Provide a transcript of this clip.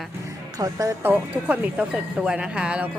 เคาน์เตอร์โต๊ะทุกคนมีโต๊ะส่วนตัวนะคะแล้วก็